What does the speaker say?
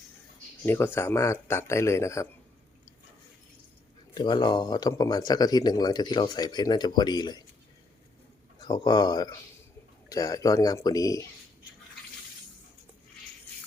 นี่ก็สามารถตัดได้เลยนะครับ แต่ว่ารอต้องประมาณสักอาทิตย์หนึ่งหลังจากที่เราใส่ไปน่าจะพอดีเลย เขาก็ จะยอดงามกว่านี้